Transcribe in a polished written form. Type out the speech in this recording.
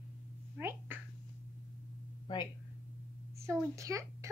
Right? Right. So we can't.